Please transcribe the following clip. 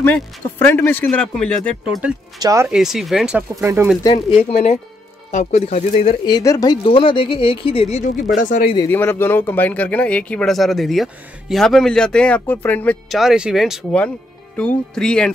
में तो फ्रंट में इसके अंदर आपको मिल जाते हैं total 4 AC vents आपको फ्रंट में मिलते हैं। एक मैंने आपको दिखा दिया था इधर, इधर भाई दो ना देके एक ही दे दिए, जो कि बड़ा सारा ही दे दिया, मतलब दोनों को कंबाइन करके ना एक ही बड़ा सारा दे दिया। यहाँ पे मिल जाते हैं आपको फ्रंट में 4 AC vents, 1 2 3 and.